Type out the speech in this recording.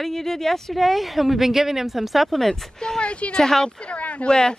You did yesterday, and we've been giving him some supplements Don't worry, Gina, to help with